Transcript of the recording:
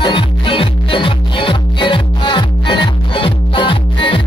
(no speech)